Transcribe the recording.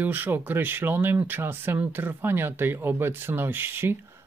Już określonym czasem trwania tej obecności.